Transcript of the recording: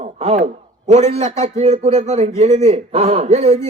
ಹೌದು. ಕೋಡಿನ ಲೆಕ್ಕ ಕೇಳಿ ಕೊಡಿ ಅಂತ ಹಿಂಗ ಹೇಳಿದಿ. ಹಾ ಹಾ. ಹೇಳಿ ಹೋಗಿ.